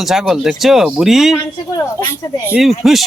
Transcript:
ছাগল দেখছো বুড়ি? এই হুস।